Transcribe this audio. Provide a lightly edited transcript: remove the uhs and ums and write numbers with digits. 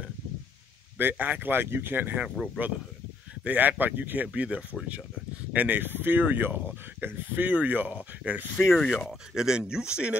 They act like you can't have real brotherhood. They act like you can't be there for each other. And they fear y'all and fear y'all and fear y'all. And then you've seen it.